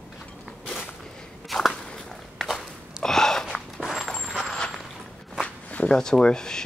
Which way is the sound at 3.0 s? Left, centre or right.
Centre.